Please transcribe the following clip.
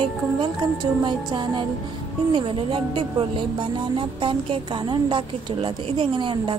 Welcome to my channel. ഇന്നിവിടെ ഒരു അടിപൊളി ബനാന പാൻ കേക്കാണ് ഉണ്ടാക്കിയിട്ടുള്ളത്. ഇതെങ്ങനെയാണ്?